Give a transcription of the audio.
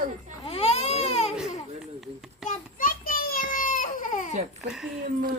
చెప్పతీయమ్మ.